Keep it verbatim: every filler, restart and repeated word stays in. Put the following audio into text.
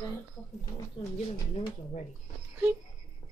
That fucking dog's gonna get on my nerves already.